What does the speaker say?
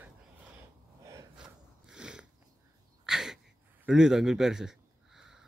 No nüüd on küll perses.